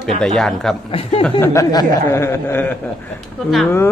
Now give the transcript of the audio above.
เป็นตาย้านครับ สดน้ำ